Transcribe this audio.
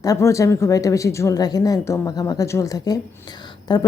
তারপর হচ্ছে আমি খুব একটা বেশি ঝোল রাখি না, একদম মাখা মাখা ঝোল থাকে। তারপর।